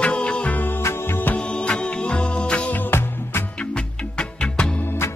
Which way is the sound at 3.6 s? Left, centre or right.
Centre.